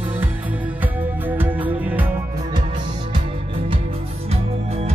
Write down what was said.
You're a real bitch and you're a fool.